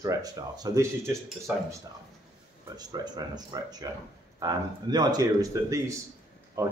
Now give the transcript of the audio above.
Stretched art. So this is just the same stuff, but stretched around a stretcher. And the idea is that these are